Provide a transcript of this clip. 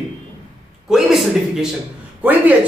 कोई भी सर्टिफिकेशन, कोई भी।